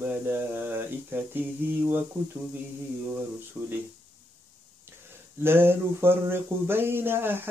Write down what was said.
وملائكته وكتبه ورسله لا نفرق بين أحد.